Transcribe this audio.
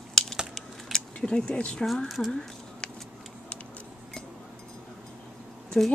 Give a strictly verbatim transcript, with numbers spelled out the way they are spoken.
Do you like that straw, huh? So yeah.